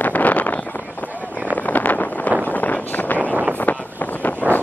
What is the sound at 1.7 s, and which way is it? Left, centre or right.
Wind noise, left.